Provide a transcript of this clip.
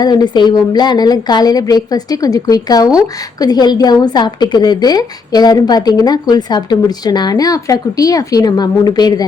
ஒன்று செய்வோம்ல, அதனால் காலையில் பிரேக்ஃபாஸ்ட்டு கொஞ்சம் குயிக்காகவும் கொஞ்சம் ஹெல்த்தியாகவும் சாப்பிட்டுக்கிறது. எல்லோரும் பார்த்தீங்கன்னா கூழ் சாப்பிட்டு முடிச்சிட்டோம். நான், அஃப்ரா குட்டி, அஃப்ரீன் அம்மா 3 பேர்.